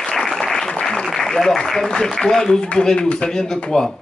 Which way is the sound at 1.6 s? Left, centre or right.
Centre.